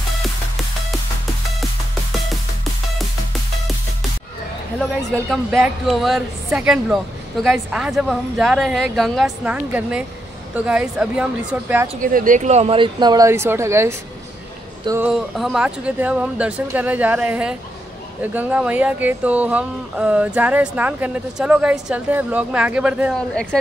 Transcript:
Hello guys, welcome back to our second vlog. तो guys आज अब हम जा रहे हैं गंगा स्नान करने। तो गाइस अभी हम रिसोर्ट पे आ चुके थे, देख लो हमारा इतना बड़ा रिसोर्ट है गाइस। तो हम आ चुके थे, अब हम दर्शन करने जा रहे हैं गंगा मैया के। तो हम जा रहे हैं स्नान करने। तो चलो गाइस चलते हैं, ब्लॉग में आगे बढ़ते हैं और एक्साइट।